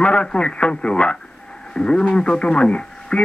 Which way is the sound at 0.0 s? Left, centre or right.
Left.